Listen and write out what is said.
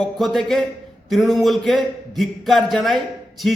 পক্ষ থেকে তৃণমূলকে ধিক্কার জানাই। ছি।